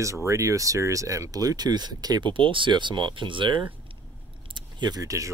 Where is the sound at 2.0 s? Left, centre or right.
Right.